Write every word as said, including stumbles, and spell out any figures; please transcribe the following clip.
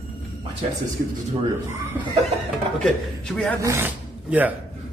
My chat says skip the tutorial. Okay, should we have this? Yeah.